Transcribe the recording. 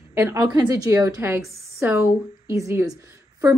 And all kinds of geotags, so easy to use. For